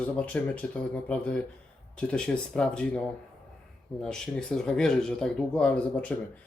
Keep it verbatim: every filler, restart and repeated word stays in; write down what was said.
Zobaczymy, czy to naprawdę, czy to się sprawdzi. No, aż się nie chce trochę wierzyć, że tak długo, ale zobaczymy.